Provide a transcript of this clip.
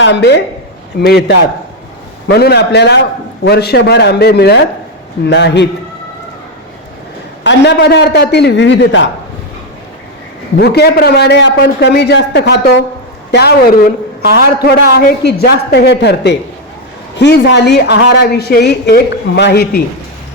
आंबे मिळतात, म्हणून आपल्याला वर्षभर आंबे मिळत नाहीत. अन्नपदार्थातील विविधता. भुकेप्रमाणे आपण कमी जास्त खातो, त्यावरून आहार थोडा आहे की जास्त हे ठरते. ही झाली आहाराविषयी एक माहिती.